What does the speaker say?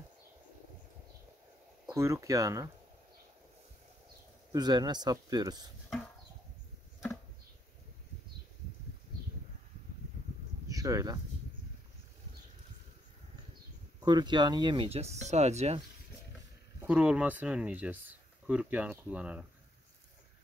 Kuyruk yağını üzerine saplıyoruz. Şöyle. Kuyruk yağını yemeyeceğiz. Sadece kuru olmasını önleyeceğiz. Kuyruk yağını kullanarak.